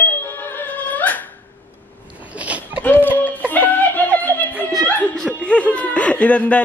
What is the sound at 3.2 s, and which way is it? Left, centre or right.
Music, left.